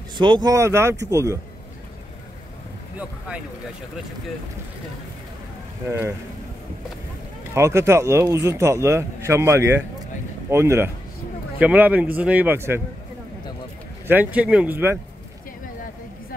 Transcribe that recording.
Soğuk hava daha çok oluyor. Yok, aynı oluyor aşağı yukarı çünkü. He. Halka tatlı, uzun tatlı, şambalye. 10 lira. Kemal abinin kızına iyi bak sen. Tamam. Sen çekmiyorsun kız ben. Çekme zaten. Güzel.